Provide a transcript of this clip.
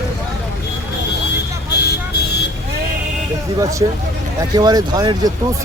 দেখতেই পাচ্ছেন একেবারে ধানের যে তুষ।